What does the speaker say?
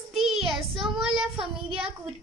Días, somos la familia.